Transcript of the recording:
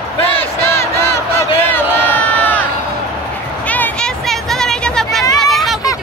Festa na favela! É exatamente essa frase que vai terminar o vídeo.